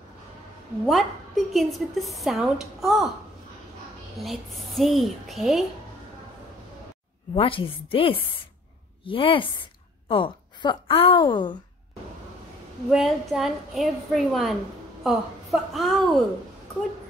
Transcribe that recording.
What begins with the sound O? Let's see, okay? What is this? Yes, O for owl. Well done, everyone. O for owl. Good.